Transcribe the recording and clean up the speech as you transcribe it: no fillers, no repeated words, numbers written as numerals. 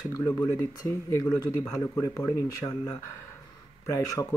ওষুধগুলো বলে দিচ্ছি, এগুলো যদি ভালো করে পড়েন ইনশাআল্লাহ প্রায় সকল।